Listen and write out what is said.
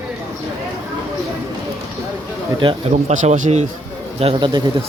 এটা। এবং পাশাপাশি জায়গাটা দেখাইতেছে।